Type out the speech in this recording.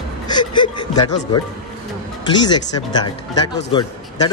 That was good. Please accept that. That was good. That.